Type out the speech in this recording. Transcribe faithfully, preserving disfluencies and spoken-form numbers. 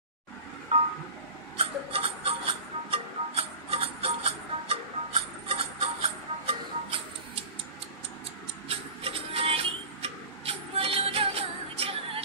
उमलून माझ्या.